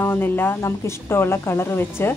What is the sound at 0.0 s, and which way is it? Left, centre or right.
Speech, left.